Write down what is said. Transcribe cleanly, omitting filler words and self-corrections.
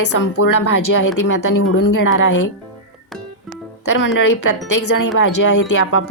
संपूर्ण भाजी आहे ती मी आता निवडून घेणार आहे. तर मंडळी, प्रत्येकजण ही भाजी आहे ती आपापल्या.